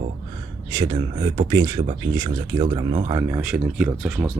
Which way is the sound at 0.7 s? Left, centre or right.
Centre.